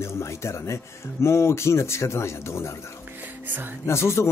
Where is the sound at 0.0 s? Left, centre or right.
Left.